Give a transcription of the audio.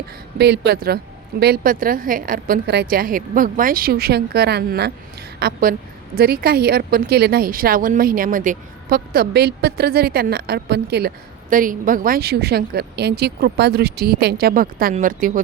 बेलपत्र. बेलपत्र हे अर्पण करायचे आहेत. भगवान शिवशंकरांना आपण जरी काही अर्पण केले नाही श्रावण महिन्यामध्ये, फक्त बेलपत्र जरी त्यांना अर्पण केलं तरी भगवान शिवशंकर यांची कृपादृष्टी ही त्यांच्या भक्तांवरती होते.